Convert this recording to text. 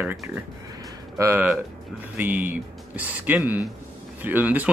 Character. The skin, and this